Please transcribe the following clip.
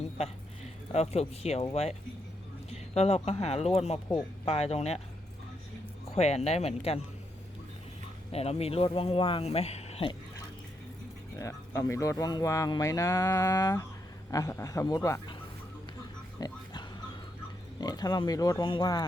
ไป เราเขียวๆไว้ แล้วเราก็หาลวดมาผูกปลายตรงเนี้ย แขวนได้เหมือนกัน เนี่ยเรามีลวดว่างๆไหม เนี่ยเรามีลวดว่างๆไหมนะ อ่ะสมมติว่า เนี่ยถ้าเรามีลวดว่างๆ